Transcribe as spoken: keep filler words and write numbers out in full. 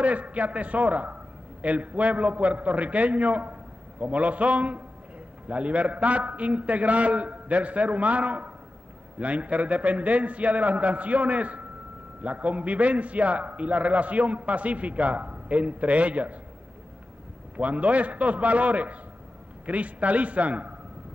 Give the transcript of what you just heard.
Que atesora el pueblo puertorriqueño, como lo son la libertad integral del ser humano, la interdependencia de las naciones, la convivencia y la relación pacífica entre ellas. Cuando estos valores cristalizan